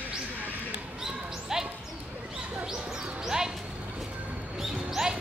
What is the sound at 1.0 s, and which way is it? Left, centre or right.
Basketball bounce, centre.